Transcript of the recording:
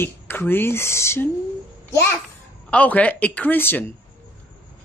Christian? Yes. Okay, a Christian.